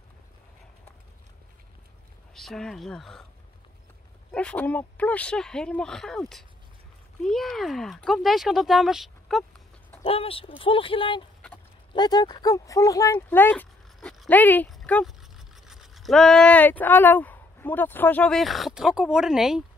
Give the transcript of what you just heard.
Zalig. Even allemaal plassen, helemaal goud. Ja, kom deze kant op, dames. Kom, dames, volg je lijn. Let ook, kom, volg lijn. Lady, kom. Leed, hallo. Moet dat gewoon zo weer getrokken worden? Nee.